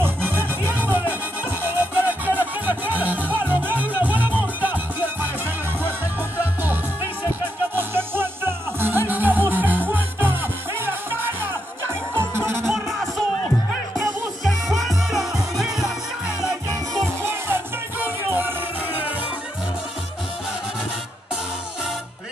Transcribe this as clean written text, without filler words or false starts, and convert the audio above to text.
Metiéndole todo lo que le tiene que meter para lograr una buena monta. Y al parecer el juez está encontrando, dice que el que busca encuentra, el que busca encuentra, y la cara ya encontró el porrazo. El que busca encuentra, y la cara ya encontró el Dante Junior.